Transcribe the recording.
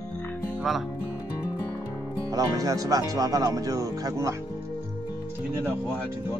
吃饭了。好了，我们现在吃饭，吃完饭了我们就开工了。今天的活还挺多。